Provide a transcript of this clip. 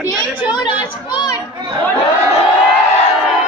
કેમ છો રાજકોટ?